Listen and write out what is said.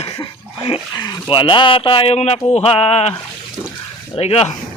Wala tayong nakuha. Aray ko.